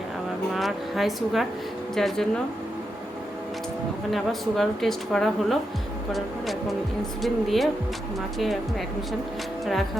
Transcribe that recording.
আবার মার high sugar, যার জন্য ওখানে আবার সুগারও টেস্ট করা হলো। করার পর এখন ইনসুলিন দিয়ে মাকে এখন অ্যাডমিশন রাখা।